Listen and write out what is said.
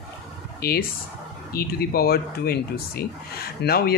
S e to the power 2 into c. Now we